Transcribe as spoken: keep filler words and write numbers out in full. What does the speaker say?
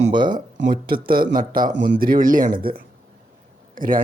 മുമ്പ് മുറ്റത്ത് നട്ട മുന്തിരിവള്ളിയാണിത്.